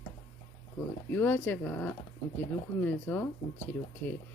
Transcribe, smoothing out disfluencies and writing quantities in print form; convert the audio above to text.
그 유화제가 이제 녹으면서 이제 이렇게.